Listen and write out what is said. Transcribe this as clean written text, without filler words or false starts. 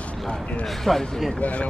All right. Yeah. Try this again.